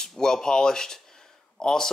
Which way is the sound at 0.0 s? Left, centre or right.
Centre.